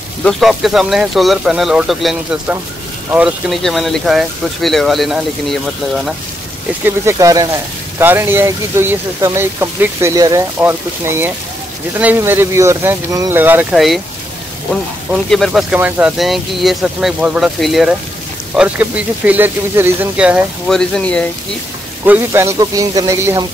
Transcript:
दोस्तों आपके सामने है solar panel auto cleaning system और उसके नीचे मैंने लिखा है कुछ भी लगा लेना लेकिन ये मत लगाना। इसके पीछे कारण है, कारण यह है कि जो ये सिस्टम है ये कंप्लीट फेलियर है और कुछ नहीं है। जितने भी मेरे व्यूअर्स हैं जिन्होंने लगा रखा है ये, उनके मेरे पास कमेंट्स आते हैं कि ये सच में एक बहुत बड़ा फेलियर है। और उसके पीछे फेलियर के पीछे रीज़न क्या है, वो रीज़न ये है कि कोई भी पैनल को क्लीन करने के लिए हम।